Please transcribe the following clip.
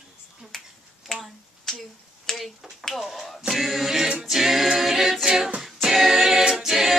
1, 2, 3, 4. Do do do do do do.